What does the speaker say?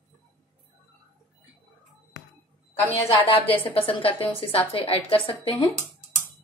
कम या ज़्यादा आप जैसे पसंद करते हैं उस हिसाब से ऐड कर सकते हैं।